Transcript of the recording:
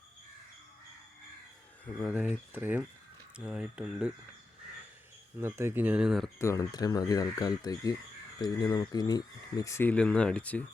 അപ്പോൾ അത് ഇത്രയും ആയിട്ടുണ്ട്. ഇന്നത്തേക്ക് ഞാൻ നിർത്തുകയാണ്, ഇത്രയും മതി തൽക്കാലത്തേക്ക്. അപ്പോൾ ഇതിനെ നമുക്കിനി മിക്സിയിലൊന്ന് അടിച്ച്.